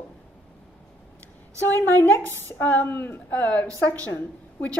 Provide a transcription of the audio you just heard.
So in my next section, which